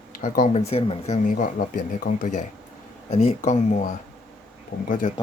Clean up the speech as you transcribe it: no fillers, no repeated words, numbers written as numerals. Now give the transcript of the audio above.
ถ้ากล้องเป็นเส้นเหมือนเครื่องนี้ก็เราเปลี่ยนให้กล้องตัวใหญ่ อันนี้กล้องมัว ผมก็จะต้อง